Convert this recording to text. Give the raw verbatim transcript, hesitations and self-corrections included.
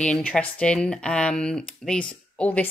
Interesting. Um, these all this.